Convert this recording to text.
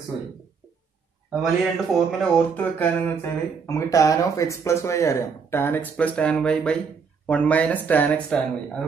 Y. അതുപോലെ ഈ രണ്ട് ഫോർമുല ഓർത്ത് വെക്കാനെന്ന് വെച്ചാൽ നമുക്ക് tan of x plus y അറിയാം. Tan x plus tan y by 1 minus tan x tan y. അത്.